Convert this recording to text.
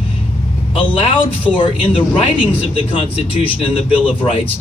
Allowed for in the writings of the Constitution and the Bill of Rights.